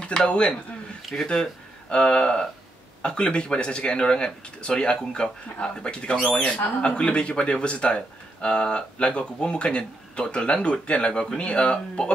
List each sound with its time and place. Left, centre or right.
0.0 s speech: left